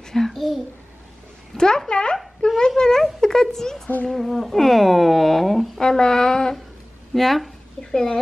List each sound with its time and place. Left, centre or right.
0.1 s a child's voice: centre
1.6 s speech: centre
5.8 s speech: centre
7.2 s speech: centre
7.8 s speech: centre